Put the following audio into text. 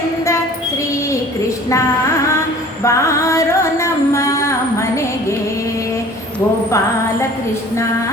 ಶ್ರೀಕೃಷ್ಣ ಬಾರೋ ನಮ್ಮ ಮನೆಗೆ, ಗೋಪಾಲ ಕೃಷ್ಣ.